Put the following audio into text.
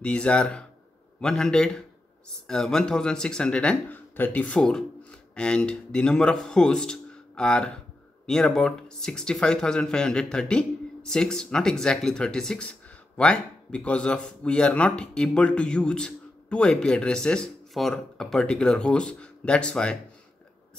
These are 1634, and the number of hosts are near about 65,536, not exactly 36. Why? Because of we are not able to use two IP addresses for a particular host. That's why.